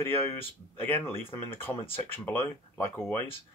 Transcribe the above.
Videos, again, leave them in the comment section below, like always.